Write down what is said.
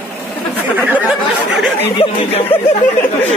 Ay, dito may.